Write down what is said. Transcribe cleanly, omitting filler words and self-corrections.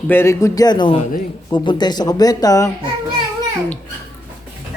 Very good yan, oh. Pupunta sa kubeta.